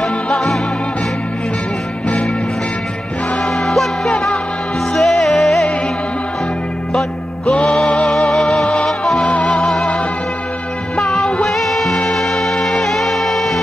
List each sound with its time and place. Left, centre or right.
0.0 s music: centre
3.4 s music: centre
7.4 s music: left
8.6 s music: left
11.0 s music: centre